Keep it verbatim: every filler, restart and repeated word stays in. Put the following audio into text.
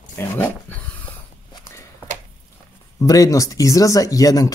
Evo ga. Vrednost izraza jedan.